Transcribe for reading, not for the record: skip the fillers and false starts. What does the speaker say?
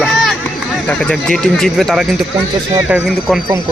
দেখা যাক যে টিম জিতবে তারা কিন্তু 50,000 টাকা কিন্তু কনফার্ম।